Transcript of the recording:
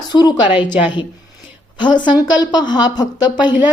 सुरू करायचे आहे. संकल्प हा फक्त पहिल्या